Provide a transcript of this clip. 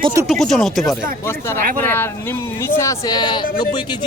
কতটুকু ওজন হতে পারে? বস্তার আপনার নিচে আছে 90 কেজি।